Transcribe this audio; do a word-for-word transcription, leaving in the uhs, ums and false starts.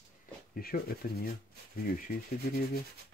Еще это не вьющиеся деревья.